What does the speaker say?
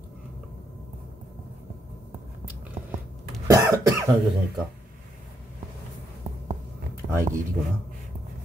그러니까 아, 이게 1이구나.